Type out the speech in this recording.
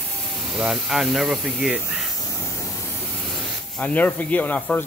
But I never forget. I never forget when I first